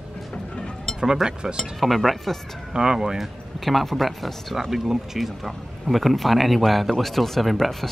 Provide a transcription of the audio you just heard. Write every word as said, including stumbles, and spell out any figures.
From a breakfast? From a breakfast. Oh, well, yeah. We came out for breakfast. So that big lump of cheese on top. And we couldn't find anywhere that was still serving breakfast.